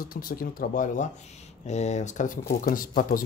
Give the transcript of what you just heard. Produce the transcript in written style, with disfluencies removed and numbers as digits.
Tanto isso aqui no trabalho lá. Os caras ficam colocando esse papelzinho.